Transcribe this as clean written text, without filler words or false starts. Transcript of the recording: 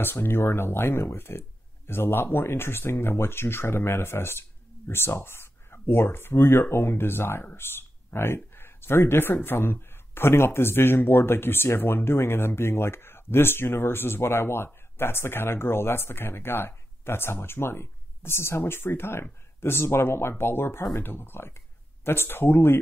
When you are in alignment with it is a lot more interesting than what you try to manifest yourself or through your own desires, right? It's very different from putting up this vision board like you see everyone doing and then being like, this universe is what I want. That's the kind of girl. That's the kind of guy. That's how much money. This is how much free time. This is what I want my baller apartment to look like. That's totally